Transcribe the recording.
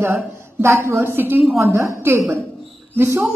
That were sitting on the table. The shoe.